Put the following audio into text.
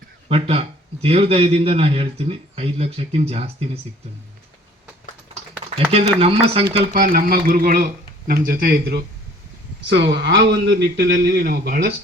But ದೇವ್ರ ದಯದಿಂದ ನಾ ಹೇಳ್ತೀನಿ, 5 ಲಕ್ಷಕ್ಕಿಂತ ಜಾಸ್ತಿನೇ ಸಿಗ್ತದೆ. ಯಾಕೆಂದ್ರೆ ನಮ್ಮ ಸಂಕಲ್ಪ, ನಮ್ಮ ಗುರುಗಳು ನಮ್ಮ ಜೊತೆ ಇದ್ದರು. ಸೊ ಆ ಒಂದು ನಿಟ್ಟಿನಲ್ಲಿ ನಾವು ಬಹಳಷ್ಟು.